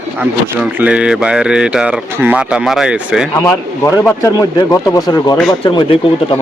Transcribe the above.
Unfortunately বাইরে এটার মাটা মারা গেছে। আমার ঘরের বাচ্চার মধ্যে, গত বছরের ঘরের বাচ্চার মধ্যে কবুতরটা।